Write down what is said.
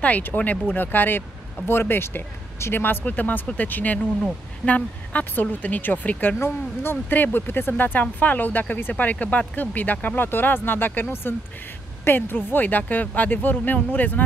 Aici o nebună care vorbește. Cine mă ascultă, mă ascultă, cine nu, nu. N-am absolut nicio frică, nu-mi trebuie, puteți să-mi dați unfollow dacă vi se pare că bat câmpii, dacă am luat-o razna, dacă nu sunt pentru voi, dacă adevărul meu nu rezonează.